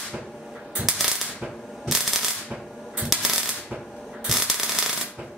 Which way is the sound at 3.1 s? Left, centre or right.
Centre.